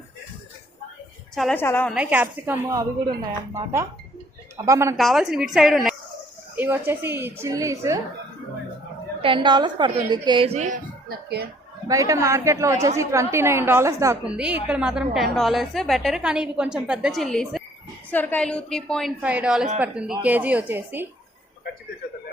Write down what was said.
చాలా చాలా ఉన్నాయి. క్యాప్సికమ్ అవి కూడా ఉన్నాయి అన్నమాట. అబ్బా, మనకు కావాల్సిన వీటి సైడ్ ఉన్నాయి. ఇవి వచ్చేసి చిల్లీస్, $10 పడుతుంది కేజీ. బయట మార్కెట్లో వచ్చేసి $29 దాకా ఉంది. ఇక్కడ మాత్రం $10 బెటర్. కానీ ఇవి కొంచెం పెద్ద చిల్లీస్. సొరకాయలు $3.5 పడుతుంది కేజీ వచ్చేసి.